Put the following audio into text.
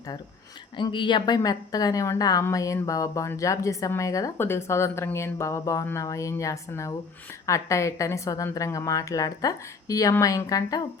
ఇంక ఈ అబ్బాయి మెత్తగానే ఉండి ఆ అమ్మాయి ఏం బావా బాగుంది, జాబ్ చేసే అమ్మాయి కదా, కొద్దిగా స్వతంత్రంగా ఏం బావా బాగున్నావా, ఏం చేస్తున్నావు అట్టా ఇట్టా అని స్వతంత్రంగా మాట్లాడతా. ఈ అమ్మాయి ఇంకంట.